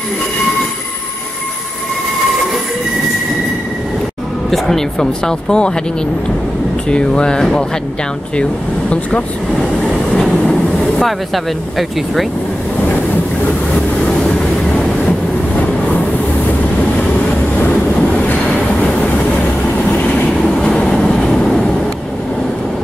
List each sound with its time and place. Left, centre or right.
4.5 s speech: centre
6.9 s speech: centre
10.1 s train: centre
11.0 s speech: centre
18.3 s train: left
19.9 s train: left
20.4 s train: centre